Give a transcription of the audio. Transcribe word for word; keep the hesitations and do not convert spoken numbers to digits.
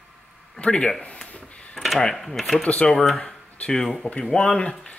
Pretty good. All right, let me flip this over to O P one.